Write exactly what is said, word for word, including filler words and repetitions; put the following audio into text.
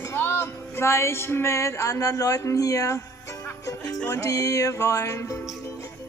War ich mit anderen Leuten hier und die wollen.